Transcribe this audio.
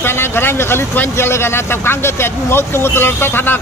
ना घर में गली तुरंत चलेगा ना, तब कहाँ गए थे? आदमी मौत के मुँह से लड़ता था ना।